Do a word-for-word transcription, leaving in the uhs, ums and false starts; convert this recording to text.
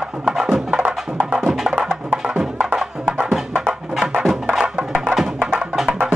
(no speech)